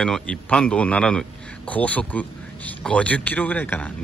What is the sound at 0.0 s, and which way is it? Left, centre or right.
A man's voice, centre.